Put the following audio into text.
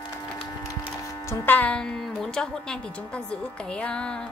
Chúng ta muốn cho hút nhanh thì chúng ta giữ cái.